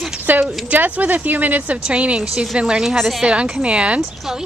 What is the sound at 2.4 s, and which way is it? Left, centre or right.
Speech, centre.